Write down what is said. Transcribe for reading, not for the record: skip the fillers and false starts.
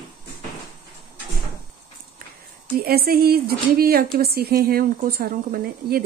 जी। ऐसे ही जितनी भी आपके पास सीखें हैं उनको सारों को मैंने ये।